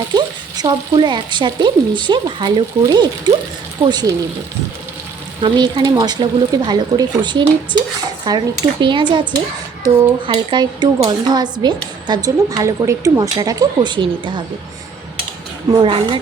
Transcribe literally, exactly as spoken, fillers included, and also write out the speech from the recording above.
সবগুলো একসাথে মিশে ভালো করে একটু কষিয়ে নেব। আমি এখানে মশলাগুলোকে ভালো করে কষিয়ে নিচ্ছি, কারণ একটু পেঁয়াজ আছে তো হালকা একটু গন্ধ আসবে, তার জন্য ভালো করে একটু মশলাটাকে কষিয়ে নিতে হবে। রান্না।